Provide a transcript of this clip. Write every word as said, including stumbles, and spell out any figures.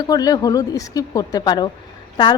করলে হলুদ স্কিপ করতে পারো। তার।